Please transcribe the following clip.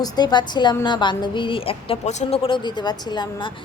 বুঝতেই পারছিলাম না, বান্ধবীর একটা পছন্দ করেও দিতে পারছিলাম না।